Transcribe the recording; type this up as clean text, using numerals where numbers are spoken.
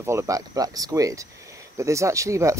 Vollebak black squid. But there's actually about